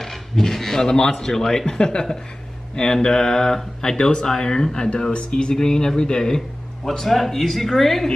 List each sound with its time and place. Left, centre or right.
0.0 s speech: centre
6.8 s speech: centre